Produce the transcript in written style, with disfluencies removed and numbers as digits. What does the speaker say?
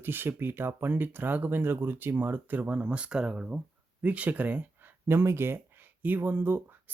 ಜ್ಯೋತಿಷ್ಯ ಪೀಠ ಪಂಡಿತ್ ರಾಘವೇಂದ್ರ ಗುರುಜಿ ಮಾಡುತ್ತಿರುವ ನಮಸ್ಕಾರಗಳು. ವೀಕ್ಷಕರೇ, ನಿಮಗೆ ಈ ಒಂದು.